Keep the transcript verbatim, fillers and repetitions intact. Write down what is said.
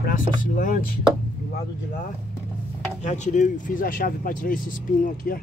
Braço oscilante do lado de lá. Já tirei, fiz a chave para tirar esse espinho aqui, ó.